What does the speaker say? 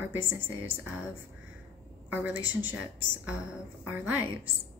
Our businesses, of our relationships, of our lives.